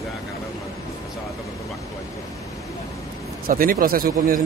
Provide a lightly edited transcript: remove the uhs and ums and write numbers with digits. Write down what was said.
Karena memang masalah atur waktu aja. Saat ini proses hukumnya.